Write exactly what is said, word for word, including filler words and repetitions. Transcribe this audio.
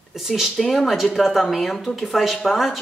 Sistema de tratamento que faz parte.